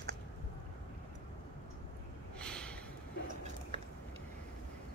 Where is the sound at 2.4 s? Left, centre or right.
Centre.